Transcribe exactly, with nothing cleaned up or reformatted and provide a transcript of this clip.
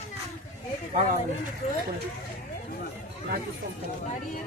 ఆగు, ఆగు. నాకు తీసుకో.